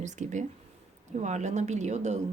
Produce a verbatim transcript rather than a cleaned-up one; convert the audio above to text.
Gibi yuvarlanabiliyor, dağılmıyor.